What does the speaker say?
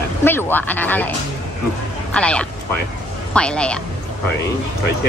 ไม่รู้อ่ะอันนั้นอะไร อะไรอ่ะ หอย หอยอะไรอ่ะ หอย